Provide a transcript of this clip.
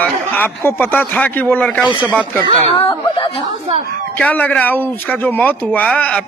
आपको पता था कि वो लड़का उससे बात करता है? हाँ, पता था सर। क्या लग रहा है उसका जो मौत हुआ?